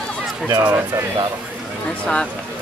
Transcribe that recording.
No, it's out of battle. I saw it.